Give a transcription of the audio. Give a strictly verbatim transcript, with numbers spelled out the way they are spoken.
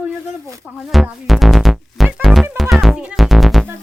Niya doon po, tanga na, lagi lang. Ay, parang may babae. Sige na.